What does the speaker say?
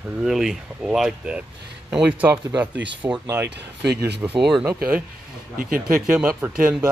Really like that. And we've talked about these Fortnite figures before, and okay, you can pick him up for $10.